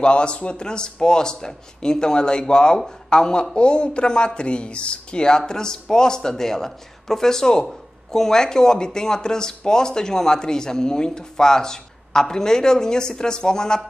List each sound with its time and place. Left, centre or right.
0.0 s speech: left